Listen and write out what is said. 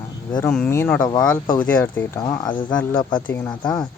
வெறும் மீனோட வால் பகுதியாக எடுத்துக்கிட்டோம். அதுதான் இல்லை பார்த்தீங்கன்னா தான்.